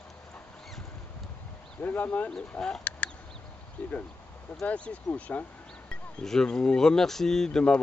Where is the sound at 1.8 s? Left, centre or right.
Left.